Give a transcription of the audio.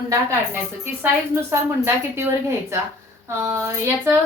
मुंडा काढण्याचं की साईजनुसार मुंडा कितीवर घ्यायचा, याचं.